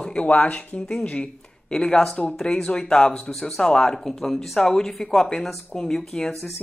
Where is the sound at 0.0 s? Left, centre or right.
Left.